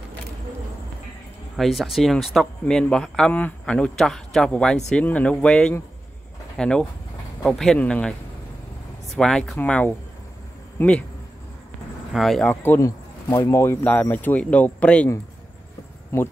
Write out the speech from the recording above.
ហើយសាក់ស៊ីក្នុងស្តុកមានរបស់ M អានោះចោះប្រវែងស៊ីនអានោះវែងអានោះ open ហ្នឹងហើយស្វាយខ្មៅមាសហើយអរគុណមួយមួយដែលមកជួយដូរប្រេង។